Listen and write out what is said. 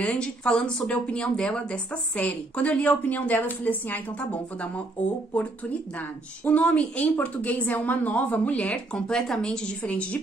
Grande, falando sobre a opinião dela desta série. Quando eu li a opinião dela, eu falei assim, ah, então tá bom, vou dar uma oportunidade. O nome em português é Uma Nova Mulher, completamente diferente de